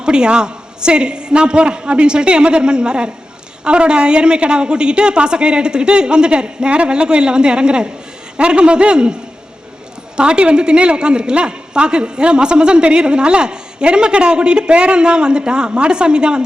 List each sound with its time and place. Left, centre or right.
0.0 s a woman's voice: right
10.2 s a woman's voice: right